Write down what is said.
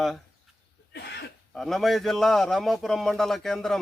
అన్నమయ్య జిల్లా రామాపురం మండల కేంద్రం.